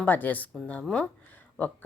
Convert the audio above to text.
సాంబార్ చేసుకుందాము. ఒక